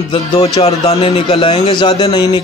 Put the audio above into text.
दो चार दाने निकल आएंगे, ज़्यादा नहीं।